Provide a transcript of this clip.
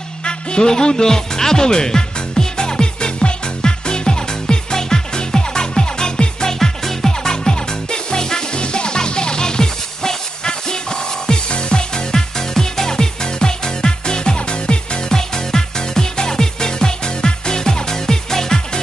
Todo o mundo a mover.